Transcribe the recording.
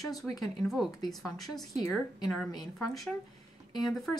We can invoke these functions here in our main function. And the first